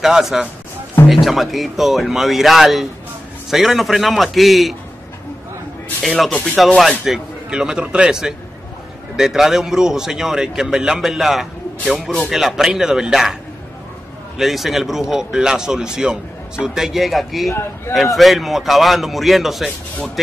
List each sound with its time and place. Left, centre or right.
0.0 s speech: centre
6.0 s speech: centre
7.1 s speech: centre
14.4 s speech: centre
17.5 s a man's voice: left
17.9 s speech: centre